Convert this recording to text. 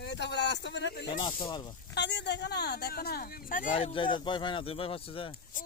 তারপরে আসতে পারে না। কেন আসতে পারবা? সাদিয়া দেখো না, দেখো না। সাদিয়া। জাহিদ জাহিদ ভয় পায় না, তুমি ভয় পাচ্ছ যে।